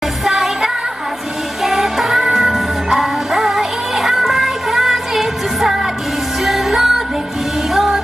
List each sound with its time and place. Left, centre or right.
0.2 s music: centre
1.6 s music: centre